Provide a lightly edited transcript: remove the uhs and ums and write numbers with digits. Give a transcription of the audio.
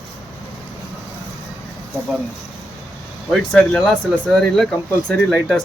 இதை பாருங்கள், ஒயிட் சாரிலலாம் சில சாரியில் கம்பல்சரி லைட்டாக.